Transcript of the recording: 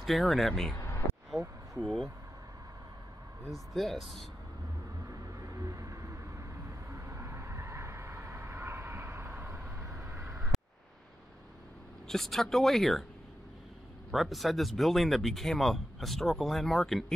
Staring at me. How cool is this? Just tucked away here, right beside this building that became a historical landmark in